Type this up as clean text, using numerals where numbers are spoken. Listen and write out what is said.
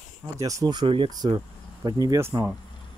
Вот я слушаю лекцию Поднебесного.